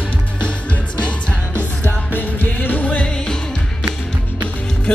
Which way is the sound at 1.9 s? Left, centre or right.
Left.